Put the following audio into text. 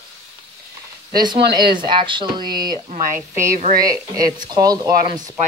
This one is actually my favorite. It's called Autumn Spice.